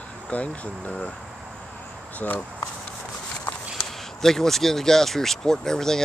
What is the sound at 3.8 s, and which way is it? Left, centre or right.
Speech, centre.